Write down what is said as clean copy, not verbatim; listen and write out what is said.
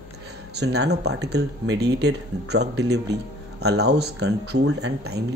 So nanoparticle mediated drug delivery allows controlled and timely